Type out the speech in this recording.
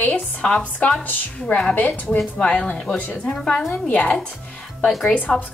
Grace Hopscotch Rabbit with violin. Well, she doesn't have her violin yet, but Grace Hopscotch.